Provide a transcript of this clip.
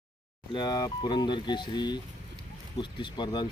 आपल्या पुरंदर केसरी कुस्ती स्पर्धां.